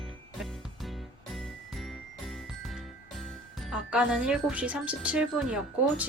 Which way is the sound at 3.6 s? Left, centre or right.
Centre.